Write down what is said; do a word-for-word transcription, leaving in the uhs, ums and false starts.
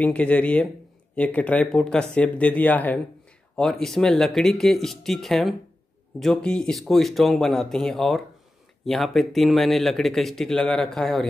के ज़रिए एक ट्राइपॉड का शेप दे दिया है और इसमें लकड़ी के स्टिक हैं जो कि इसको स्ट्रॉन्ग बनाती हैं। और यहाँ पे तीन मैंने लकड़ी का स्टिक लगा रखा है और।